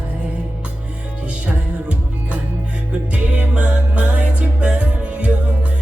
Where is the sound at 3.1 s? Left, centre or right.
Right.